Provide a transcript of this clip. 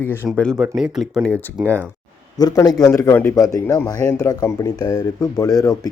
Bell பட்டனையும் click பண்ணி வச்சுக்கோங்க. விற்பனைக்கு வந்திருக்க வண்டி பார்த்தீங்கன்னா மகேந்திரா கம்பெனி தயாரிப்பு பொலேரோ.